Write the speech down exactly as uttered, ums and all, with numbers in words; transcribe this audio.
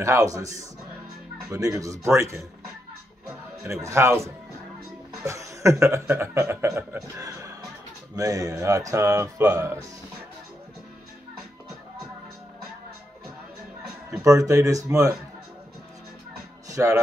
Houses, but niggas was breaking and it was housing. Man, how time flies. Your birthday this month. Shout out.